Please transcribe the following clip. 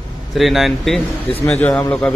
390। इसमें जो है हम लोग अभी।